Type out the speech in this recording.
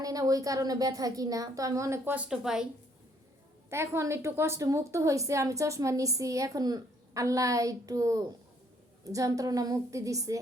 জানি না ওই কারণে ব্যথা কিনা, তো আমি অনেক কষ্ট পাই। তা এখন একটু কষ্ট মুক্ত হয়েছে, আমি চশমা নিছি, এখন আল্লাহ একটু যন্ত্রণা মুক্তি দিছে।